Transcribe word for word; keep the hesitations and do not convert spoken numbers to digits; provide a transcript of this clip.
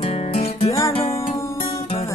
Yalo.